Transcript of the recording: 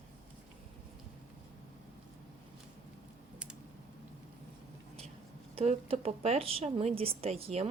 Тобто, по-перше, ми дістаємо.